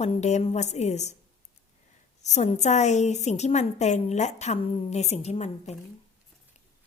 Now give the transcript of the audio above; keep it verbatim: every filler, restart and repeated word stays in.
Condemn what is สนใจสิ่งที่มันเป็นและทำในสิ่งที่มันเป็น